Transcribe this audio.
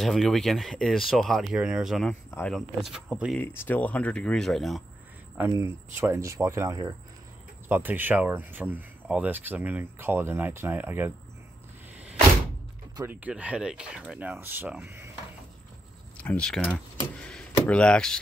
Having a good weekend. It is so hot here in Arizona. It's probably still 100 degrees right now. I'm sweating just walking out here. It's about to take a shower from all this because I'm going to call it a night tonight. I got a pretty good headache right now, so I'm just going to relax.